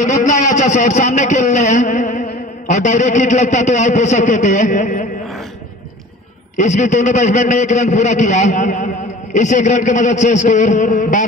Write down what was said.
उतना ही अच्छा शॉट सामने खेल रहे हैं और डायरेक्ट हिट लगता तो आउट हो सकते थे। इस बीच दोनों बैट्समैन ने एक रन पूरा किया। इस एक रन की मदद से स्कोर 12।